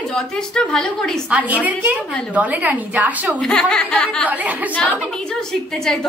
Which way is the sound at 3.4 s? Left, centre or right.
Centre.